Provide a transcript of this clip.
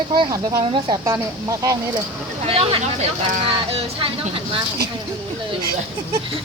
ค่อยหันไปทางนั้นนะแสบตาเนี่ยมาข้างนี้เลย ไม่ต้องหันมาไม่ต้องหันมาเออใช่ไม่ต้องหันมาหันทางนู้นเลย